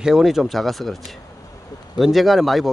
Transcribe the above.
회원이 좀 작아서 그렇지. 언젠가는 많이.